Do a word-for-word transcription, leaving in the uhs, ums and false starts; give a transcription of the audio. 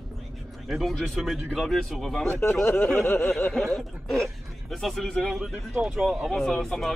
Et donc j'ai semé du gravier sur vingt mètres, tu vois. Et ça, c'est les erreurs de débutants, tu vois. Avant, ça, ça m'est.